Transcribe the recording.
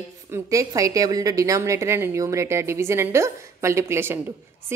Take 5 table into denominator and numerator, division and multiplication. See.